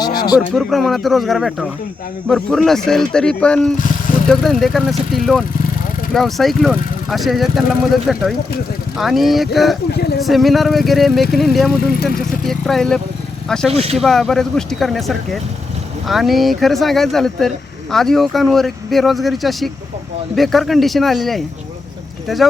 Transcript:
भरपूर प्रमाणात रोजगार भेटावा. भरपूर नसेल तरी पण उद्योगधंदे करण्यासाठी लोन, व्यावसायिक लोन अशा ह्याच्यात त्यांना मदत भेटावी आणि एक सेमिनार वगैरे मेक इन इंडियामधून त्यांच्यासाठी एक ट्रायल अशा गोष्टी बऱ्याच गोष्टी करण्यासारख्या आहेत. आणि खरं सांगायचं झालं तर आज युवकांवर एक बेरोजगारीची अशी बेकार कंडिशन आलेली आहे. त्याच्यावर.